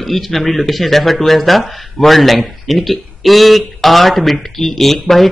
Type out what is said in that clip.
Each memory location is referred to as the word length, यानी कि एक 8 bit की एक बाइट।